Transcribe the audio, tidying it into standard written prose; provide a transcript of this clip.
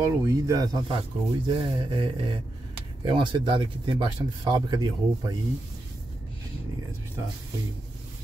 Poluída Santa Cruz é uma cidade que tem bastante fábrica de roupa aí. Foi.